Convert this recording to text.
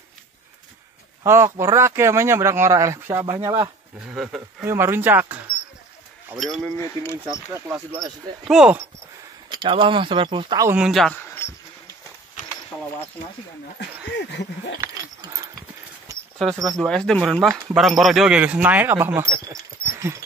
Hok, berak ya mainnya budak ngora eleh si abahnya bah. Ayo maruncak. Abdi mah mimiti muncak teh kelas 2 SD. Tuh. Ya abah mah 90 tahun muncak. Salawasna sih kan. Terus kelas 2 SD meureun bah, barang borojo ge geus naik abah mah.